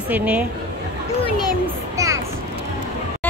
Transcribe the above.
Sini. Du nimmst das.